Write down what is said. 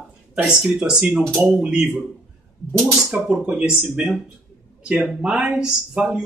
Está escrito assim no bom livro: busca por conhecimento que é mais valioso.